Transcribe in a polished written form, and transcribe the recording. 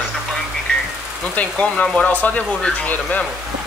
Tá falando com quem? Não tem como, na moral, só devolver o dinheiro mesmo?